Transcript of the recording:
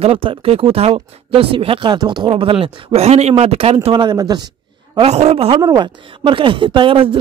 Galabta kay kuu tahay, Chelsea waxay qaadatay waqti qurux badan leh, waxayna imaaday kaalin 10aad imaad Chelsea. Waa wax qurux, horumar waay. Marka taageerada.